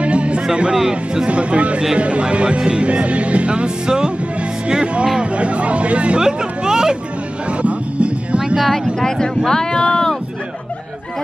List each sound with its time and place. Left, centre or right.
0.0 s music: right
0.7 s speech: right
1.3 s speech: right
3.8 s speech: right
5.2 s speech: right
6.1 s speech: right
7.6 s music: right
9.0 s speech: left